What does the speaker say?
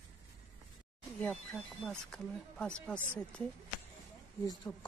Yaprak baskılı paspas seti 109.